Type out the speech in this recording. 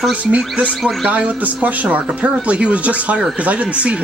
First meet this guy with this question mark. Apparently he was just hired because I didn't see